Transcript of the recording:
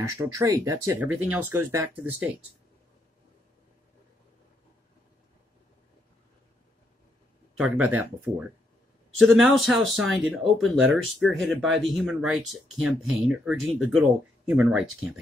Trade. That's it. Everything else goes back to the states. Talked about that before. So the Mouse House signed an open letter spearheaded by the Human Rights Campaign, urging the good old Human Rights Campaign.